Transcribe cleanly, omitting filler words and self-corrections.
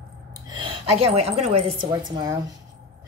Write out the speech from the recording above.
I can't wait. I'm going to wear this to work tomorrow.